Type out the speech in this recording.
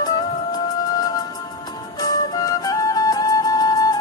(no speech)